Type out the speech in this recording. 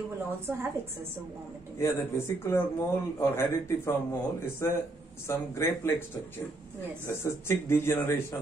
Will also have excessive vomiting. Yeah, that vesicular mole or hydatidiform mole is some grape-like structure. Yes. The cystic degeneration.